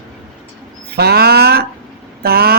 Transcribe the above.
ফা তা।